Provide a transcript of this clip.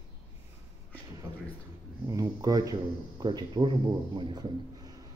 Что по 300 рублей? Ну, Катя тоже была в Манихане.